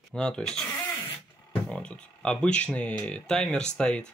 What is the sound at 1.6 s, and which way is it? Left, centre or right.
Speech, centre.